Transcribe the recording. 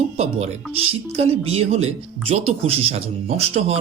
হোক বা বরের, শীতকালে বিয়ে হলে যত খুশি সাজুন, নষ্ট হওয়ার।